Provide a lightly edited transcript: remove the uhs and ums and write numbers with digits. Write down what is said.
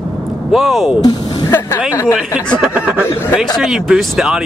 Whoa! Language! Make sure you boost the audio.